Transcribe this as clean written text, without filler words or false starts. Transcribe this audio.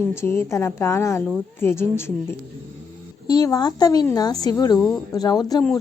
తన ప్రాణాలు త్యజించింది. ఈ వార్త విన్న శివుడు రౌద్రమూర్తి.